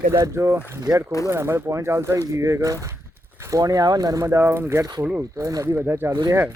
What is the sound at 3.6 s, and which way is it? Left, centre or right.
Speech, right.